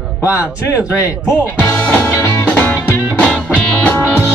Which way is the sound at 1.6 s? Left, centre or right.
Left.